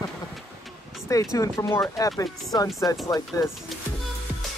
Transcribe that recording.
Stay tuned for more epic sunsets like this.